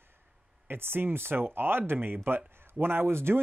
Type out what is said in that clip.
It seems so odd to me, but when I was doing